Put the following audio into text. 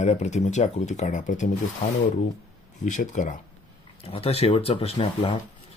प्रतिमेची आकृती काढा. प्रतिमेचे स्थान व रूप विशद करा. आता शेवटचा प्रश्न आहे आपला हा.